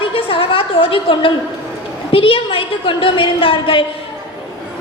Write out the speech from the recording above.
அதிக சலவாத் ஓதிக்கொண்டும் பிரியம் வைத்துக் கொண்டும் இருந்தார்கள்.